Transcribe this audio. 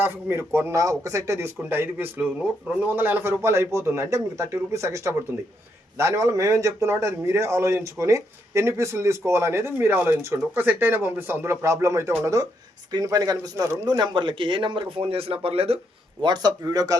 మీరు కొన్న ఒక సెట్టే తీసుకుంటే 5 పీసులు 280 రూపాయలు అయిపోతుంది. అంటే మీకు 30 రూపీస్ ఎక్స్ట్రా పడుతుంది. దానివల్ల మేమేం చెప్తున్నాం అంటే అది మీరే ఆలోచించుకొని ఎన్ని పీసులు తీసుకోవాలనేది మీరే ఆలోచించుకోండి. ఒక్క సెట్ అయినా పంపిస్తాం, అందులో ప్రాబ్లం అయితే ఉండదు. స్క్రీన్ పైన కనిపిస్తున్న రెండు నెంబర్లకి ఏ నెంబర్కి ఫోన్ చేసినా పర్లేదు, WhatsApp video call.